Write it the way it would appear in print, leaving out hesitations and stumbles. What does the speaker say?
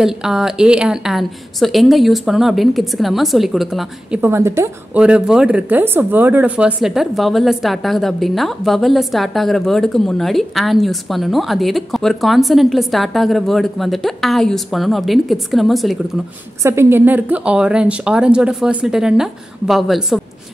A and an. So எங்கே use பண்ணணும் அப்படின்னு கிட்ஸுக்கு நம்ம சொல்லிக் கொடுக்கலாம். இப்போ வந்துட்டு ஒரு வேர்டு இருக்குது. ஸோ வேர்டோட ஃபர்ஸ்ட் லெட்டர் வவலில் ஸ்டார்ட் ஆகுது அப்படின்னா வவலில் ஸ்டார்ட் ஆகிற வேர்டுக்கு முன்னாடி ஆன் யூஸ் பண்ணணும். அதே இது ஒரு கான்சனன்ட்ல ஸ்டார்ட் ஆகிற வேர்டுக்கு வந்துட்டு ஆ யூஸ் பண்ணணும் அப்படின்னு கிட்ஸ்க்கு நம்ம சொல்லிக் கொடுக்கணும். ஸோ இப்போ இங்கே என்ன இருக்குது? ஆரஞ்ச். ஆரஞ்சோட ஃபர்ஸ்ட் லெட்டர் என்ன? வவல். ஸோ